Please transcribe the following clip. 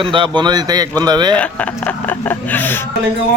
ಬೊನದಿ ತೆಗಿಯಕ್ಕೆ ಬಂದವೆ.